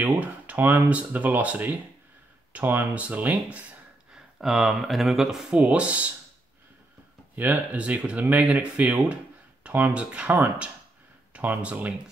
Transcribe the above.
Times the velocity times the length, and then we've got the force, yeah, is equal to the magnetic field times the current times the length.